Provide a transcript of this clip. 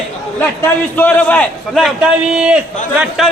2800 रुपये, 28, 28.